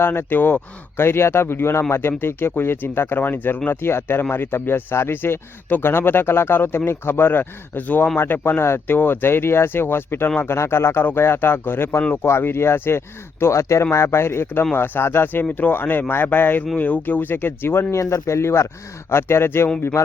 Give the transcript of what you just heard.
અને તેઓ કહી રહ્યા હતા વિડીયોના માધ્યમથી કે કોઈએ ચિંતા કરવાની જરૂર નથી, અત્યારે મારી તબિયત સારી છે. તો ઘણા બધા કલાકારો તેમની ખબર જોવા માટે પણ તેઓ જઈ રહ્યા છે. હોસ્પિટલમાં ઘણા કલાકારો ગયા હતા, ઘરે પણ લોકો આવી રહ્યા છે. તો અત્યારે માયાભાઈ આહિર એકદમ સાજા છે મિત્રો. અને માયાભાઈ આહિરનું એવું કહેવું છે કે જીવનની અંદર પહેલીવાર અત્યારે જે હું બીમાર